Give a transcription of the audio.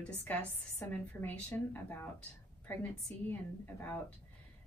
Discuss some information about pregnancy and about